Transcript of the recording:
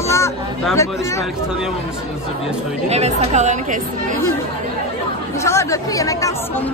Ben Barış, belki tanıyamamışsınızdır diye söyleyeyim. Evet, sakallarını kestirmiş. İnşallah rakı yemekten sonra.